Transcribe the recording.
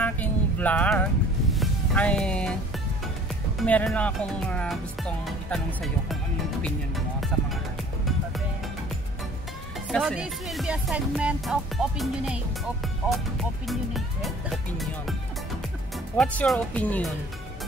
Aking vlog ay meron lang akong gustong itanong sa iyo kung ano yung opinion mo sa mga ano. So this will be a segment of opinionated. Opinion. What's your opinion?